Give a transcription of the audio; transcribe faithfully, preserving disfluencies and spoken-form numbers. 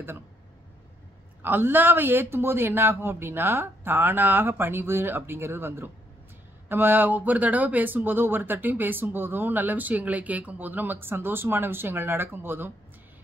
ஏத்தணும். அல்லாவை ஏற்றும் போது என்ன ஆகும் அப்படின்னா தானாக பணிவு அப்படிங்கிறது வந்துடும். நம்ம ஒவ்வொரு தடவை பேசும்போதும் ஒவ்வொரு தட்டையும் பேசும்போதும் நல்ல விஷயங்களை கேட்கும் போதும் நமக்கு சந்தோஷமான விஷயங்கள் நடக்கும் போதும்.